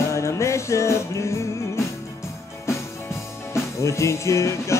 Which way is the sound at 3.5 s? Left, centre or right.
Left.